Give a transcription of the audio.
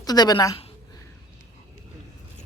দেবে না।